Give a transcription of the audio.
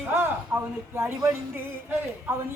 அவனுக்கு அடிபணிந்து அவன்.